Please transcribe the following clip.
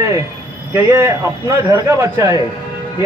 कि ये अपना घर का बच्चा है। ये।